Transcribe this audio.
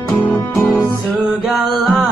Segala.